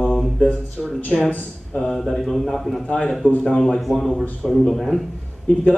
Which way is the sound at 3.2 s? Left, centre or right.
Left.